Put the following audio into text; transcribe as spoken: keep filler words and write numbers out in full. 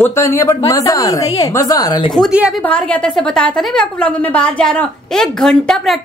होता नहीं है, बट मजा आ रहा है, मजा आ रहा है। लेकिन खुद ही अभी बाहर गया था, ऐसे बताया था ना भी आपको व्लॉग में, मैं बाहर जा रहा हूँ, एक घंटा प्रैक्टिस।